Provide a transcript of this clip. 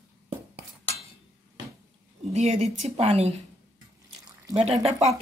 দিয়ে দিচ্ছি পানি। ব্যাটারটা পাতলা।